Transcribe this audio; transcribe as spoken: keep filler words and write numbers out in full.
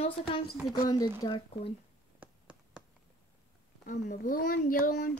It also comes with the glow in the dark one. Um, a blue one, yellow one,